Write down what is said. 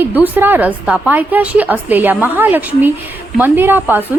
दुसरा रस्ता पायथ्याशी असलेल्या महालक्ष्मी मंदिरापासून.